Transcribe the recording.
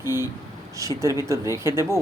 কি শীতের ভিতর রেখে দেব?